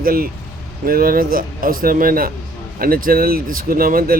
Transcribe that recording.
ఎన్నికల నిర్వహణకు అవసరమైన అన్ని చర్యలు తీసుకున్నామని.